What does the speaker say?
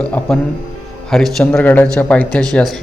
आपण हरिश्चंद्रगडाच्या पायथ्याशी.